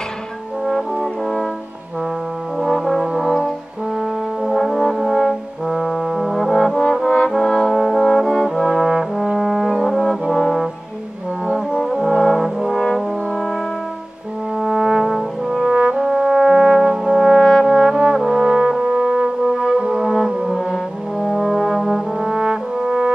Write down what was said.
(no speech)